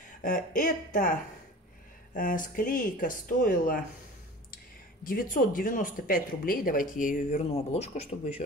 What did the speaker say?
Эта склейка стоила 995 рублей. Давайте я ее верну обложку, чтобы еще